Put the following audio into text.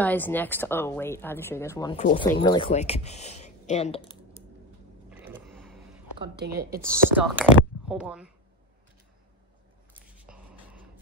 Guys, next, oh wait, I have to show you guys one cool thing really quick. And, god dang it, it's stuck. Hold on.